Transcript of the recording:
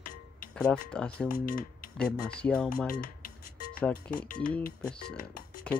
Kraft hace un demasiado mal saque y pues qué.